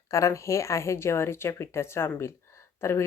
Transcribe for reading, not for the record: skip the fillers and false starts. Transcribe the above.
कारण हे आहे ज्वारीच्या पिठाचं आंबील. तर.